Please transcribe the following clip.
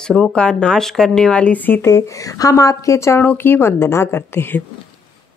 असुरों का नाश करने वाली सीते, हम आपके चरणों की वंदना करते हैं।